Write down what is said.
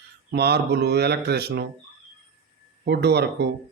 Marble, electrician, wood work.